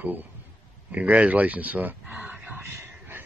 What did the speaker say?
Cool. Congratulations, son. Oh, gosh.